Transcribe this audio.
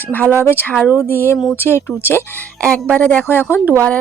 ভালোভাবে ঝাড়ু দিয়ে মুছে টুছে একবারে দেখো এখন দুয়ারের।